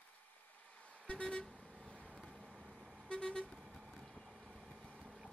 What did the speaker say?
(no speech)